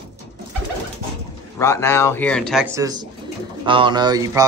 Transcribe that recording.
Right now here in Texas, I don't know, you probably